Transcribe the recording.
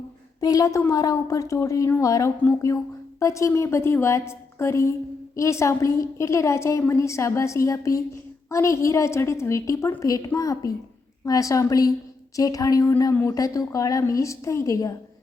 પહેલાં તો મારા ઉપર ચોરીનો આરોપ મૂક્યો, પછી મેં બધી વાત કરી એ સાંભળી એટલે રાજાએ મને શાબાશી આપી અને હીરા જડિત વીંટી પણ ભેટમાં આપી. આ સાંભળી જેઠાણીઓના મોઢા તો કાળા મીસ થઈ ગયા.